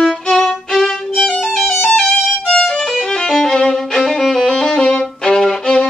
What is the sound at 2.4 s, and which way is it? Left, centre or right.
Violin, left.